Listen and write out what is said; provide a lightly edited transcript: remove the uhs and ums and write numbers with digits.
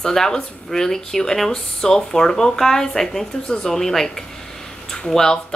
So that was really cute, and it was so affordable, guys. I think this was only like $12.